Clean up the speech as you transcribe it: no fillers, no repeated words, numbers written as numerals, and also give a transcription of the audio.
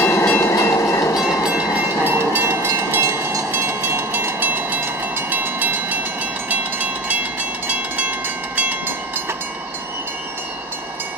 (no speech)